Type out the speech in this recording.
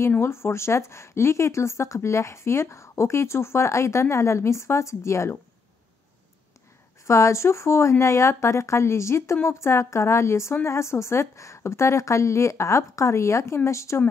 والفرشات اللي كيتلصق بلا حفير وكيتوفر أيضا على المصفات ديالو. فشوفوا هنايا الطريقة اللي جد مبتكره لصنع saucisse بطريقة اللي عبقرية كما شفتوا.